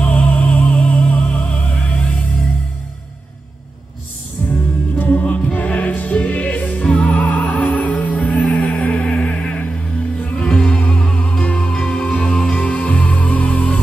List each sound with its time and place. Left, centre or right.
0.0 s music: left
4.5 s music: left
5.2 s music: left
12.6 s music: left